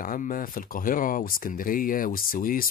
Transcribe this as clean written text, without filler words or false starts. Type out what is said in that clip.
العامة في القاهرة واسكندرية والسويس.